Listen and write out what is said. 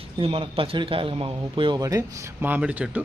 ఇది మనకు పచ్చడికాయలుగా ఉపయోగపడే మామిడి చెట్టు.